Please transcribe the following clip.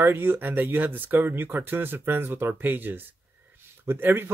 You and that you have discovered new cartoonists and friends with our pages. With every